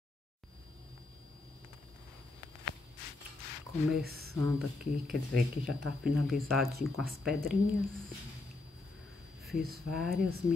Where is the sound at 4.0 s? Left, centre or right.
Right.